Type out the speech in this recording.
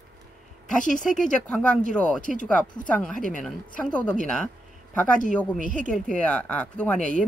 다시 세계적 관광지로 제주가 부상하려면 상도덕이나 바가지 요금이 해결되어야 그동안의.